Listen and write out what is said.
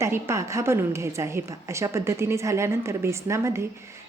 तारी पाक हा बनवून घ्यायचा आहे. पहा, अशा पद्धतीने झाल्यानंतर बेसनामध्ये.